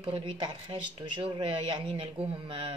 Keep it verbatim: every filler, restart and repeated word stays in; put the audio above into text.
Produits تاع الخارج toujours يعني نلقوهم.